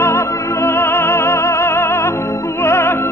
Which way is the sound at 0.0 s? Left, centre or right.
Left.